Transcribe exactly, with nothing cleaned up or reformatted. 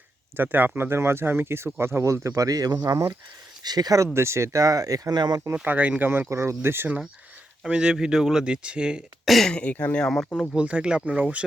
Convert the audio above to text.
যাতে আপনাদের মাঝে আমি কিছু কথা বলতে পারি এবং আমার শেখার উদ্দেশ্যে। এটা এখানে আমার কোনো টাকা ইনকামের করার উদ্দেশ্য না। আমি যে ভিডিওগুলো দিচ্ছি এখানে আমার কোনো ভুল থাকলে আপনারা অবশ্যই।